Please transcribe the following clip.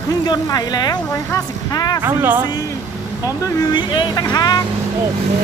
เครื่องยนต์ใหม่แล้ว 155 เอาเหรอ cc พร้อมด้วย VVA ต่างหาก โอ้โห